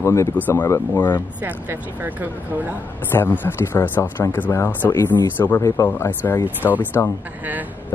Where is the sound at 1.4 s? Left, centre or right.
Right.